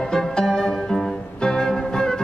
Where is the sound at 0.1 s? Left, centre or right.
Centre.